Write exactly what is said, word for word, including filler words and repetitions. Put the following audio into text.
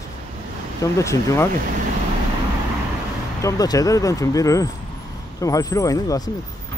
좀 더 진중하게, 좀 더 제대로 된 준비를 좀 할 필요가 있는 것 같습니다.